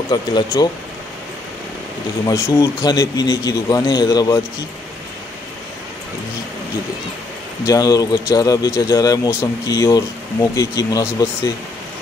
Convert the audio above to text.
का किला चौक। देखिए मशहूर खाने पीने की दुकानें हैदराबाद की। ये देखिए जानवरों का चारा बेचा जा रहा है मौसम की और मौके की मुनासबत से।